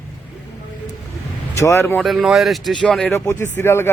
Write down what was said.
6-এর model, 9-এর registration, এটা 25 serial.